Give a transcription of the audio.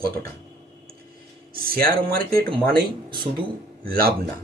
কতটা। Share market মানেই শুধু লাভ না।